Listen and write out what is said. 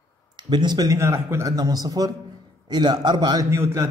بالنسبة لهنا راح يكون عندنا من 0 إلى 4 على 32.